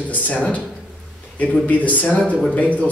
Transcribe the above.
The Senate. It would be the Senate that would make those